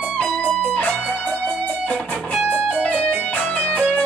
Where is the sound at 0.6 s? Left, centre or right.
Left.